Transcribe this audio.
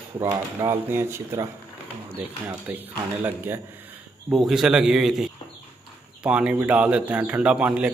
खुराक डालते हैं अच्छी तरह। और देखें आते ही खाने लग गया, भूख ही से लगी हुई थी। पानी भी डाल देते हैं, ठंडा पानी।